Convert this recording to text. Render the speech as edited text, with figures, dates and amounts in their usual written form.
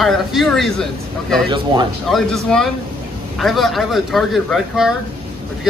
All right, a few reasons. Okay. No, just one. Only just one? I have a Target red card. But you